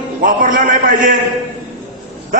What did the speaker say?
वापरला नाही पाहिजे.